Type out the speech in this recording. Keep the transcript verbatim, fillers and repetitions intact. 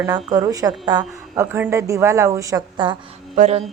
करू शकता, अखंड दिवा लावू शकता, परंतु.